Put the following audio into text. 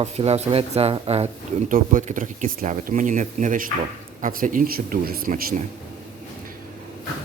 Філе оселедця, то було таке трохи кисляве, то мені не зайшло. А все інше дуже смачне.